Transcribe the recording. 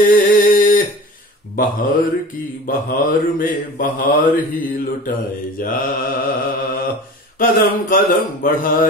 बहार की बहार में बहार ही लुटाए जा, कदम कदम बढ़ाए।